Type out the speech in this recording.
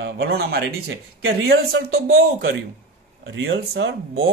વલોણામાં ready છે કે rehearsal તો બહુ કર્યું, રિહર્સલ બહુ.